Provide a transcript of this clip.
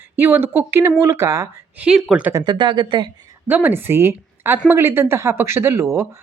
ಈ ಒಂದು ಕೊಕ್ಕಿನ ಮೂಲಕ ಹೀರ್ಕೊಳ್ತಕ್ಕಂಥದ್ದಾಗತ್ತೆ. ಗಮನಿಸಿ, ಆತ್ಮಗಳಿದ್ದಂತಹ ಪಕ್ಷದಲ್ಲೂ.